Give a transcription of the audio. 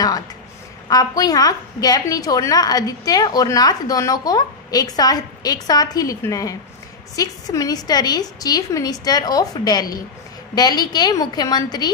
नाथ। आपको यहाँ गैप नहीं छोड़ना, आदित्य और नाथ दोनों को एक साथ ही लिखना है। Sixth minister is chief minister of Delhi. Delhi के मुख्यमंत्री।